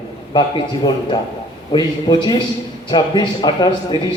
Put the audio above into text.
বাকি জীবনটা ওই 25, 26, 28, 30।